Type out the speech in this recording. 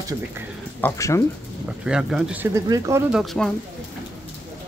Catholic option, but we are going to see the Greek Orthodox one.